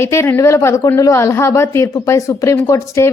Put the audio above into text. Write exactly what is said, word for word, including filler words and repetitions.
అయితే రెండు వేల పదకొండులో అలహాబాద్ తీర్పుపై supreme court stay.